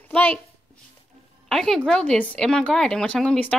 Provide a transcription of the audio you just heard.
Like, I can grow this in my garden, which I'm going to be starting.